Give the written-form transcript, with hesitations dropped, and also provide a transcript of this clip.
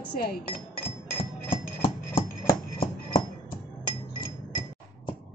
से आएगी।